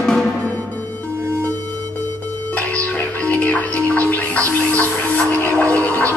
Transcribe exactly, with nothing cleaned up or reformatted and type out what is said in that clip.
Place for everything, everything in its place, place for everything, everything in its